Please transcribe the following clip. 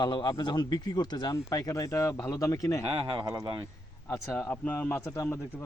ভালো। আপনি যখন বিক্রি করতে যান, পাইকাররা এটা ভালো দামে কিনে? হ্যাঁ হ্যাঁ, ভালো দামে। আচ্ছা, আপনার মাচাটা আমরা দেখতে।